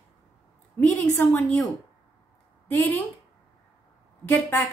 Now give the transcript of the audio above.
Meeting someone new, dating, get back.